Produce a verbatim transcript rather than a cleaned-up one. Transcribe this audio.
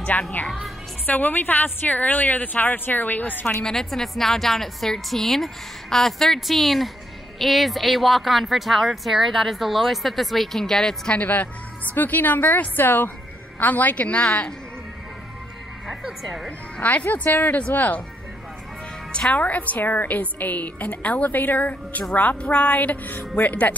Down here. So when we passed here earlier, the Tower of Terror wait was twenty minutes and it's now down at thirteen. Uh, thirteen is a walk-on for Tower of Terror. That is the lowest that this wait can get. It's kind of a spooky number, so I'm liking that. I feel terrored. I feel terrored as well. Tower of Terror is a an elevator drop ride where that